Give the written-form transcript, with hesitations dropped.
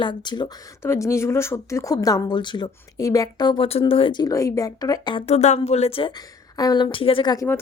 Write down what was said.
লাগছিল। তবে জিনিসগুলো সত্যি খুব দাম বলছিল। এই ব্যাগটাও পছন্দ হয়েছিল, এই ব্যাগটার এত দাম বলেছে। আমি বললাম ঠিক আছে কাকিমা।